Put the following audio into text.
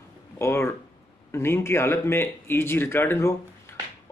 और नींद की हालत में EEG recording हो।